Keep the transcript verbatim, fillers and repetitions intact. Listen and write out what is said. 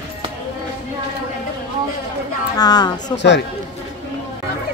ஆ, super. சரி.